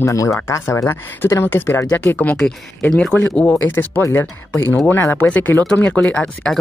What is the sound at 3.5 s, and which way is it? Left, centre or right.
Speech, left.